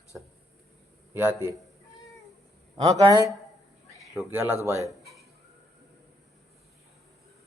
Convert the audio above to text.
चल या ते. हा काय, तो गेलाच बाहेर.